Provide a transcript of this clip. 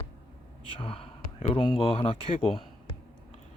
자, 요런 거 하나 캐고.